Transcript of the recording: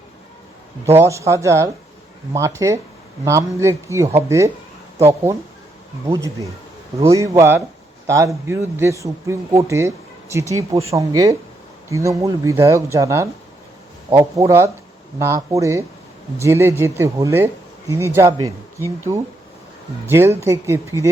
10,000 মাঠে নামলে কী হবে তখন বুঝবে। রবিবার তার বিরুদ্ধে সুপ্রিম কোর্টে চিঠি প্রসঙ্গে তৃণমূল বিধায়ক জানান, অপরাধ না করে জেলে যেতে হলে তিনি যাবেন, কিন্তু জেল থেকে ফিরে।